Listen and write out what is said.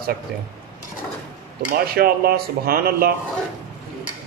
सकते हो। तो माशाअल्लाह सुबहान अल्लाह।